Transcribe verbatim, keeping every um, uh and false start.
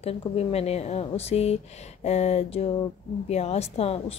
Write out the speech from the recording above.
को भी मैंने उसी जो प्याज था उस।